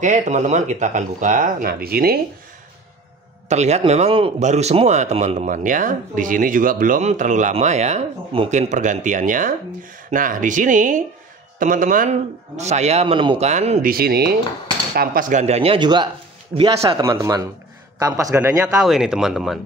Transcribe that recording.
Oke teman-teman, kita akan buka. Nah, di sini terlihat memang baru semua teman-teman ya. Di sini juga belum terlalu lama ya, mungkin pergantiannya. Nah, di sini teman-teman, saya menemukan di sini kampas gandanya juga biasa teman-teman. Kampas gandanya KW nih teman-teman.